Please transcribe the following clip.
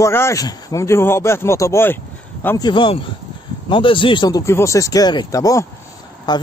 Coragem, como diz o Roberto Motoboy, vamos que vamos. Não desistam do que vocês querem, tá bom? A